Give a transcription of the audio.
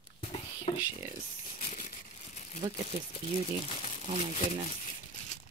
Here she is. Look at this beauty. Oh my goodness.